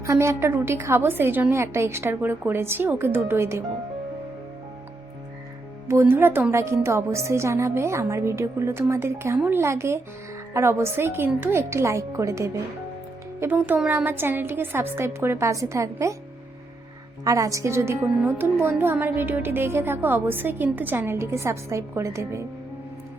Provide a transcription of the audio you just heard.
আমি একটা রুটি খাবো, সেই জন্য একটা এক্সট্রা করে করেছি, ওকে দুটোই দেব। বন্ধুরা, তোমরা কিন্তু অবশ্যই জানাবে আমার ভিডিওগুলো তোমাদের কেমন লাগে, আর অবশ্যই কিন্তু একটি লাইক করে দেবে এবং তোমরা আমার চ্যানেলটিকে সাবস্ক্রাইব করে পাশে থাকবে। আর আজকে যদি কোনো নতুন বন্ধু আমার ভিডিওটি দেখে থাকো, অবশ্যই কিন্তু চ্যানেলটিকে সাবস্ক্রাইব করে দেবে।